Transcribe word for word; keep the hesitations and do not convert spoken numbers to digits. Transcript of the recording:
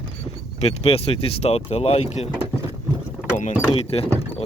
Підписуйтесь, ставте лайки, коментуйте.